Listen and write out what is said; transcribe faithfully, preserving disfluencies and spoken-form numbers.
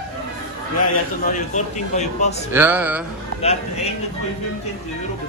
Ja, je hebt dan nog je korting van je pas. Ja, ja. Daar heb je eigenlijk voor je vijfentwintig euro.